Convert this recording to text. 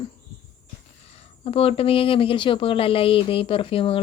അപ്പോൾ ഒട്ടുമിക്ക കെമിക്കൽ ഷോപ്പുകളെല്ലാം ഈ പെർഫ്യൂമുകൾ.